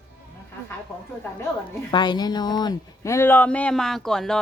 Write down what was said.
นะคะขายของช่วยกันเด้อวันนี้ ไปแน่นอนงั้นรอแม่มาก่อนรอ